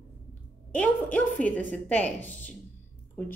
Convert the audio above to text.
Eu fiz esse teste, o